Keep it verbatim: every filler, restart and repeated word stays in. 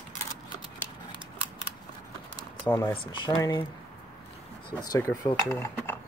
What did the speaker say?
It's all nice and shiny. So let's take our filter.